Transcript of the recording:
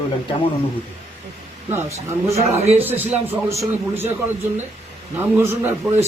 কেমন অনুভূতি? না, নাম ঘোষণার আগে এসেছিলাম সকলের সঙ্গে পরিচয় করার জন্য। নাম ঘোষণার পরে।